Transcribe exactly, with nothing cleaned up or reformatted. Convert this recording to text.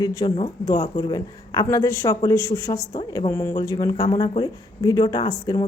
জন্য দোয়া করবেন। আপনাদের সকলের সুস্বাস্থ্য এবং মঙ্গল জীবন কামনা করে ভিডিওটা আজকের মতো।